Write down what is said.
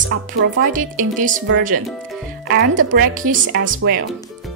Are provided in this version, and the brackets as well.